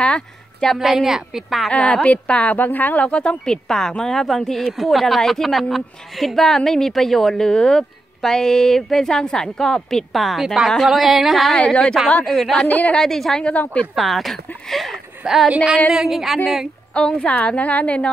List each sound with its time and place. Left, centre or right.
0.0 s a sound: centre
0.7 s speech: centre
1.7 s a woman's voice: centre
11.5 s speech: centre
12.6 s a woman's voice: left
12.9 s speech: centre
13.4 s a woman's voice: left
13.9 s speech: centre
15.5 s a sound: centre
15.9 s speech: centre
16.9 s a woman's voice: centre